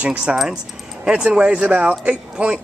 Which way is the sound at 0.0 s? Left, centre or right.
Right.